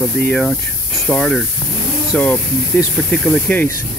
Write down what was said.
Of the starter. So in this particular case,